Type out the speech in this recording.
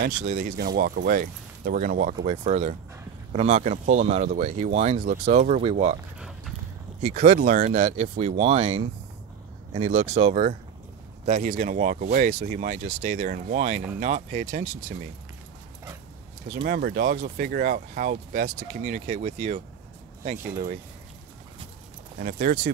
Eventually that he's going to walk away, that we're going to walk away further. But I'm not going to pull him out of the way. He whines, looks over, we walk. He could learn that if we whine and he looks over, that he's going to walk away, so he might just stay there and whine and not pay attention to me. Because remember, dogs will figure out how best to communicate with you. Thank you, Louie. And if they're too